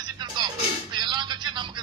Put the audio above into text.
இருக்கோம். இப்ப எல்லா கட்சியும் நமக்கு.